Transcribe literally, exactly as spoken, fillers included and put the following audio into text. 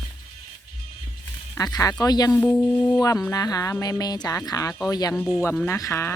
อาขาก็ยังบวมนะคะ แม่แม่จ๋าขาก็ยังบวมนะคะ